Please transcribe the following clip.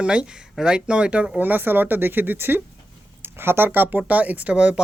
নাই। Right now এটার ওড়না সালোয়ারটা দেখিয়ে দিচ্ছি। হাতার কাপড়টা এক্সট্রাভাবে।